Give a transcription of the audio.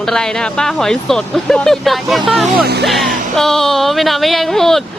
ไรนะคะ ป้าหอยสด กลัวมีนาแย่งพูด โอ้ไม่น่าไม่แย่งพูด